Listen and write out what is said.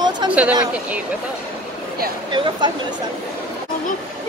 So then we can eat with it? Yeah. Okay, we've got 5 minutes left. Oh, look.